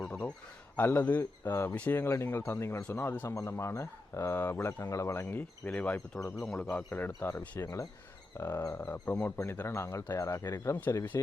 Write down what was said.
கொள்றதோ அல்லது விஷயங்களை நீங்கள் தந்தீங்கன்னு சொன்னால் அது சம்பந்தமான விளக்கங்களை வழங்கி வேலைவாய்ப்பு தொடர்பில் உங்களுக்கு ஆட்கள் எடுத்தார விஷயங்களை ப்ரொமோட் பண்ணி தர நாங்கள் தயாராக இருக்கிறோம். சரி, விஷயம்.